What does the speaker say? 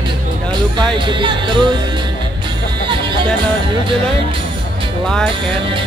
Jangan lupa ikuti terus channel New Zealand, like and